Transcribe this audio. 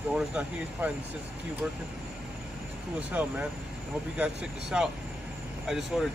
The owner's not here. He's probably in the Sister Key working. It's cool as hell, man. I hope you guys check this out. I just ordered.